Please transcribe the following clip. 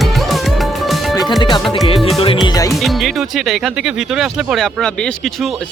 এখান থেকে আপনাদেরকে ভিতরে নিয়ে যাই। মেইন গেট হচ্ছে এটা। এখান থেকে ভিতরে আসলে পরে আপনারা বেশ কিছু